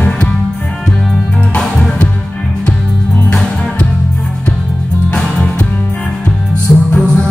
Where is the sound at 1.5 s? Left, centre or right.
Centre.